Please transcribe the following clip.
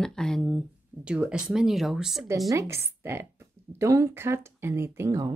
And do as many rows. The next step, don't cut anything off.